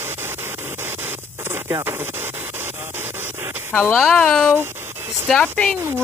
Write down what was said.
Hello? Stop being